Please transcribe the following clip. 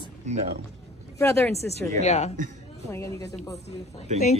No. Brother and sister, though. Yeah. Oh my God, you guys are both beautiful. Thank you.